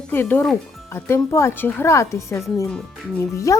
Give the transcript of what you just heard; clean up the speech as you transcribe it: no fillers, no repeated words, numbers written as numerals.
До рук, а тим паче гратися з ними ні в